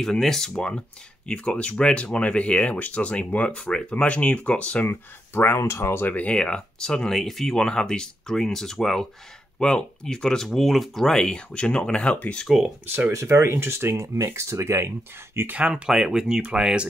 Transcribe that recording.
Even this one, you've got this red one over here, which doesn't even work for it. But imagine you've got some brown tiles over here. Suddenly, if you want to have these greens as well, well, you've got this wall of grey, which are not going to help you score. So it's a very interesting mix to the game. You can play it with new players.